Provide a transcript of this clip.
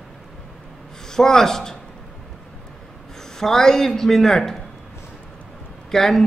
First 5 minute